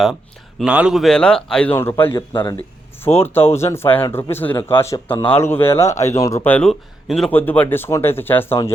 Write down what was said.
4,500 రూపాయలు చెప్తున్నారండి. 4,500 రూపీస్కి దీని కాస్ట్ చెప్తాను. 4,500 రూపాయలు. ఇందులో కొద్దిపాటి డిస్కౌంట్ అయితే చేస్తామని.